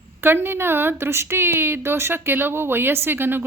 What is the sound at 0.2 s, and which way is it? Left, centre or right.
A woman's voice, right.